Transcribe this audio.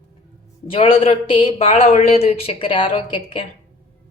ಜೋಳದ ರೊಟ್ಟಿ ಭಾಳ ಒಳ್ಳೆಯದು ವೀಕ್ಷಕರೇ ಆರೋಗ್ಯಕ್ಕೆ.